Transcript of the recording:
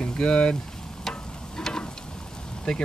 Good. I think